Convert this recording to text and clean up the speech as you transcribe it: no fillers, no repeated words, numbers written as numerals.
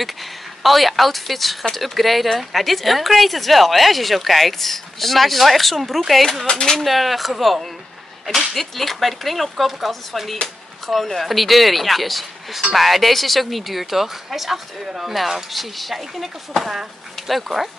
Al je outfits gaat upgraden. Ja, dit upgrade het wel, hè, als je zo kijkt. Het maakt het wel echt zo'n broek even wat minder gewoon. En dit ligt bij de kringloop, koop ik altijd van die gewone... Van die dunne riempjes. Ja, precies. Maar deze is ook niet duur, toch? Hij is €8. Nou, precies. Ja, ik denk dat ik ervoor ga. Leuk hoor.